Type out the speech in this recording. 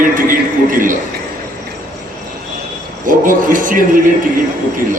Ticket ಕೊಟ್ಟಿಲ್ಲ, ಒಬ್ಬ ಕ್ರಿಶ್ಚಿಯನ್ರಿಗೆ ticket ಕೊಟ್ಟಿಲ್ಲ.